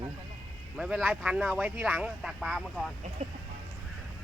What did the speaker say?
ไม่เป็นไรพันเอาไว้ที่หลังตักปลามาก่อน